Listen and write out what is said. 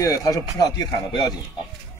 它是铺上地毯的，不要紧啊。